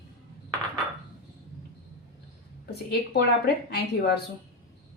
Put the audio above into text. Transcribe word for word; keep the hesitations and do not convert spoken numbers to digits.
પછી એક પડ આપણે અહીંથી વારશું.